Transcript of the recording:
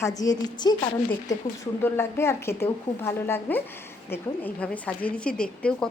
সাজিয়ে দিচ্ছি, কারণ দেখতে খুব সুন্দর লাগবে আর খেতেও খুব ভালো লাগবে। দেখুন এইভাবে সাজিয়ে দিচ্ছি, দেখতেও কত।